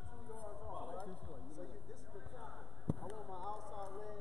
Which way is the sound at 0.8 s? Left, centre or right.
Left.